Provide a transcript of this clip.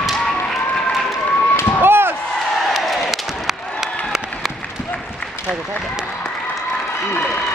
最後、最後。いいね。